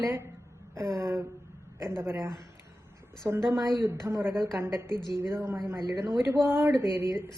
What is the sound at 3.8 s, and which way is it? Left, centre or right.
A woman's voice, right.